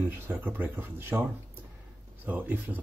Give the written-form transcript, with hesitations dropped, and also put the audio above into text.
Circuit breaker for the shower. So if there's a